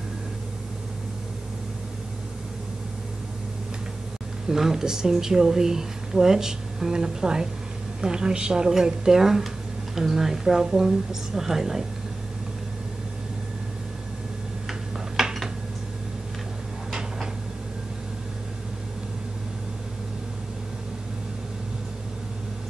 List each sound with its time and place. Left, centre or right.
4.5 s a woman's voice: centre
14.7 s tick-tock: centre